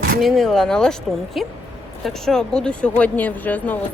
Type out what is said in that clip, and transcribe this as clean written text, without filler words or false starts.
Змінила налаштунки, так що буду сьогодні вже знову.